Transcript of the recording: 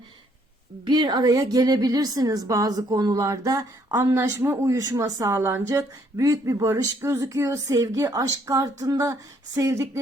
Bir araya gelebilirsiniz bazı konularda. Anlaşma, uyuşma sağlanacak. Büyük bir barış gözüküyor. Sevgi, aşk kartında sevdikleri.